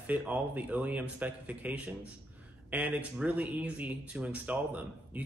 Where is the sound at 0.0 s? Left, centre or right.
Centre.